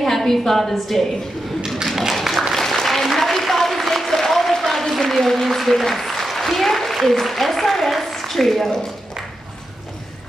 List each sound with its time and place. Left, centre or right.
0.0 s a woman's voice: centre
1.9 s a sound: centre
2.5 s applause: centre
3.2 s a sound: centre
5.1 s speech: centre
6.2 s applause: centre
7.1 s speech: centre